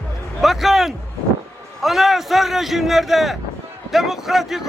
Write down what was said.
Bakın, anayasal rejimlerde demokratik.